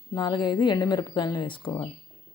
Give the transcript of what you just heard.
4-5 ఎండుమిరపకాయలను వేసుకోవాలి.